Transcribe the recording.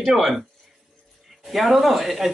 You doing? Yeah, I don't know. I